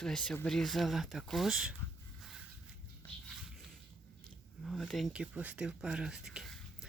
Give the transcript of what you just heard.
Весь обрізала також. Молоденький пустив паростки.